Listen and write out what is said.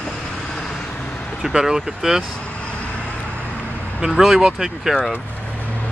But you better look at this. Been really well taken care of.